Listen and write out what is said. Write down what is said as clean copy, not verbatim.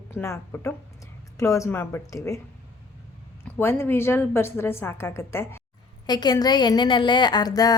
ಉಪ್ಪನ್ನ ಹಾಕ್ಬಿಟ್ಟು ಕ್ಲೋಸ್ ಮಾಡಿಬಿಡ್ತೀವಿ. ಒಂದು ವಿಷಲ್ ಬರ್ಸಿದ್ರೆ ಸಾಕಾಗುತ್ತೆ, ಏಕೆಂದರೆ ಎಣ್ಣೆನಲ್ಲೇ ಅರ್ಧ.